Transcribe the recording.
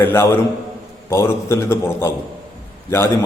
എല്ലാവരും പൗരത്വത്തിൽ നിന്ന് പുറത്താകും. ജാതി.